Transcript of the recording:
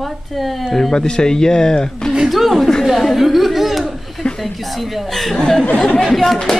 Everybody say yeah. We do today. Thank you, Silvia. Thank you.